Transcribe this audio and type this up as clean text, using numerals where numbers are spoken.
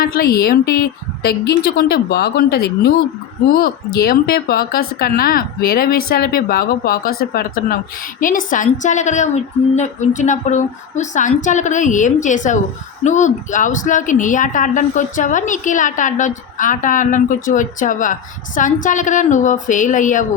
అట్లా ఏంటి తగ్గించుకుంటే బాగుంటుంది. నువ్వు గేమ్పై ఫోకస్ కన్నా వేరే విషయాలపై బాగా ఫోకస్ పెడుతున్నావు. నేను సంచాలకుడిగా ఉంచినప్పుడు నువ్వు సంచాలకుడిగా ఏం చేసావు? నువ్వు హౌస్లోకి నీ ఆట ఆడడానికి వచ్చావా, నిఖిల్ ఆట ఆడడానికి వచ్చావా? సంచాలకుడిగా నువ్వు ఫెయిల్ అయ్యావు.